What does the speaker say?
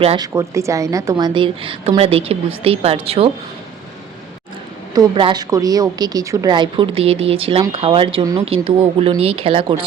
Brush করতে চায় না, তোমরা দেখে বুঝতেই পারছো। তো ব্রাশ করিয়ে ওকে কিছু ড্রাই ফ্রুট দিয়ে দিয়েছিলাম খাওয়ার জন্য, কিন্তু ও ওগুলো নিয়েই খেলা করছে।